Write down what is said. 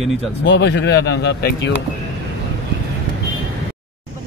नहीं चल सकता। बहुत बहुत शुक्रिया साहब, thank you.